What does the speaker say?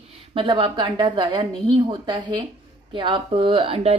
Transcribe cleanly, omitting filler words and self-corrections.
मतलब आपका अंडा ज़ाया नहीं होता है कि आप अंडा।